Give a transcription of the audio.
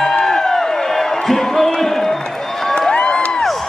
Jake Owen.